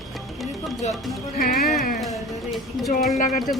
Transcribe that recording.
খুব যত্ন করে হ্যাঁ, জল লাগাতে।